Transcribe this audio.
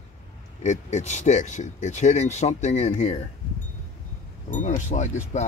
It sticks. It's hitting something in here. We're going to slide this back.